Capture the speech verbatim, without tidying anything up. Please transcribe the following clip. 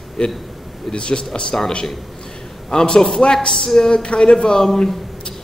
It, it is just astonishing. Um, so Flex, uh, kind of, um,